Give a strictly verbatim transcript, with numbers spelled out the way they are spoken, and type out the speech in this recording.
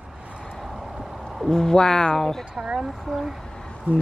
Wow. The guitar on the floor?